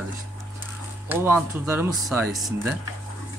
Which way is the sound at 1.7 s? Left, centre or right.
Centre.